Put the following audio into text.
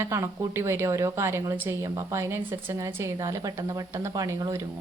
കണക്കൂട്ടി വരിക ഓരോ കാര്യങ്ങളും ചെയ്യുമ്പോൾ. അപ്പോൾ അതിനനുസരിച്ച് ഇങ്ങനെ ചെയ്താൽ പെട്ടെന്ന് പെട്ടെന്ന് പണികൾ ഒരുങ്ങും.